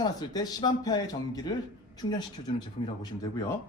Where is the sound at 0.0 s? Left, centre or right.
Centre.